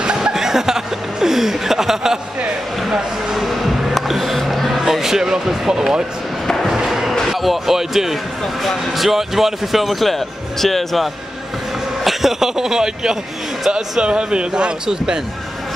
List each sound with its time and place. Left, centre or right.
0.0 s chuckle: right
3.3 s music: centre
4.6 s a sound: centre
5.0 s speech: centre
6.4 s chop: centre
6.7 s a sound: centre
7.2 s speech: centre
12.0 s speech: centre; by 14.0 s right
14.0 s speech: right